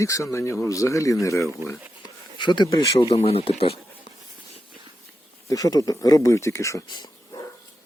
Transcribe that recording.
Діксон на нього взагалі не реагує. Що ти прийшов до мене тепер? Ти що тут робив тільки що?